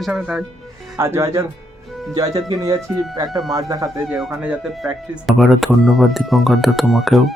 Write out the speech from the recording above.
হিসাবে তাই। আর জয়চাঁদকে নিয়ে যাচ্ছি একটা মাঠ দেখাতে, যে ওখানে যাতে প্র্যাকটিস। আবারও ধন্যবাদ দীপঙ্কর দা তোমাকেও।